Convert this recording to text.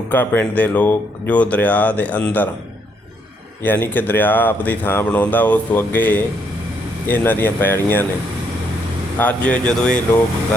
رڑکا پنڈ دے لوک جو دریا دے اندر، یعنی کہ دریا آپدی تھاں بناؤندا، اس توں اگے ایہناں دیاں پیلیاں نیں۔ اج جدوں ایہہ لوک